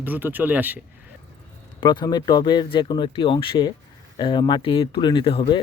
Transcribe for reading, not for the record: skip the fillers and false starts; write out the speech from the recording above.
দ্রুত চলে আসে। প্রথমে টবের যে কোনো একটি অংশে মাটি তুলে নিতে হবে।